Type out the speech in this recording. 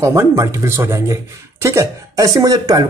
Common multiples हो जाएंगे, ठीक है। ऐसे मुझे 12।